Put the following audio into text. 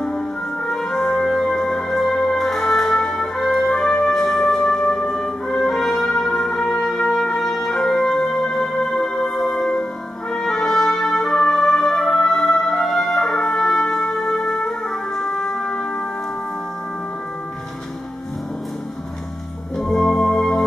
(no speech)